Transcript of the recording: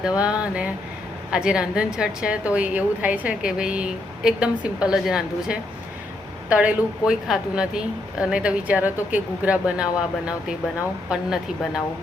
દવા. અને આજે રાંધણ છઠ છે, તો એવું થાય છે કે ભાઈ, એકદમ સિમ્પલ જ રાંધવું છે. તળેલું કોઈ ખાતું નથી અને તો વિચાર હતો કે ઘૂઘરા બનાવો, આ બનાવો, તે બનાવો, પણ નથી બનાવવું.